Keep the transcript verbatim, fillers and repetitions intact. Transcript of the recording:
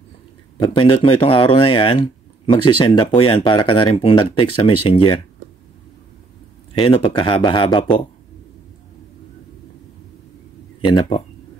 Pag pindot mo itong arrow na yan, magsisend na po yan para ka na rin pong nag-text sa Messenger. Ayan o, pagkahaba-haba po. Yan na po.